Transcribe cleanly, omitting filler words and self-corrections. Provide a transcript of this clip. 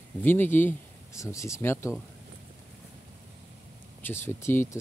Винаги съм си смятал, че светиите